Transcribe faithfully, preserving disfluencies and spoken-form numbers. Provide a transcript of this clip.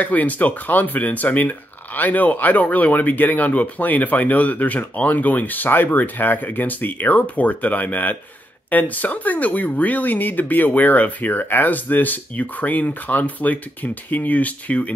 Instill confidence. I mean, I know I don't really want to be getting onto a plane if I know that there's an ongoing cyber attack against the airport that I'm at. And something that we really need to be aware of here as this Ukraine conflict continues to